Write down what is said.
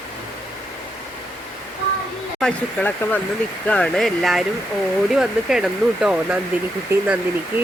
പശുക്കളൊക്കെ വന്ന് നിൽക്കുകയാണ്. എല്ലാവരും ഓടി വന്ന് കിടന്നു കേട്ടോ. നന്ദിനിക്കുട്ടി, നന്ദിനിക്ക്.